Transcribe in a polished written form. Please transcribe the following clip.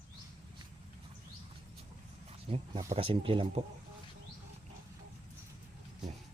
Yan, napakasimple lang po. Yan.